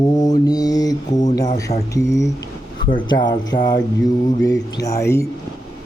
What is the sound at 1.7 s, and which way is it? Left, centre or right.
Speech, left.